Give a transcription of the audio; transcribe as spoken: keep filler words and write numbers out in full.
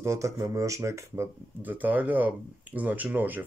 Dotaknemo još nekih detalja, znači nož je.